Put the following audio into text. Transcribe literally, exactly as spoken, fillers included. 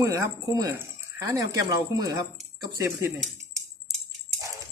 มือครับคู่มือหาแนวแก้มเราคู่มือครับกับเซฟอาทิตย์นี่